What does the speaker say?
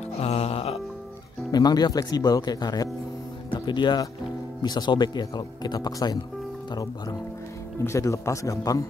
Memang dia fleksibel kayak karet, tapi dia bisa sobek ya kalau kita paksain taruh barang. Ini bisa dilepas gampang.